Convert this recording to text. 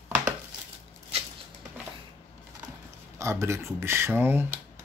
Abrir aqui o bichão.